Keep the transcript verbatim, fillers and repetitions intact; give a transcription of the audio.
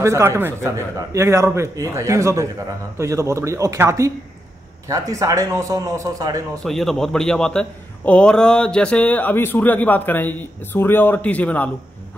सफेद काट में एक हजार रुपये, तीन सौ दो। हाँ। तो ये तो बहुत बढ़िया। और ख्याति? ख्याति साढ़े नौ सौ, नौ सौ, साढ़े नौ सौ। तो ये तो बहुत बढ़िया बात है। और जैसे अभी सूर्या की बात करें, सूर्या और टी सेवन आलू।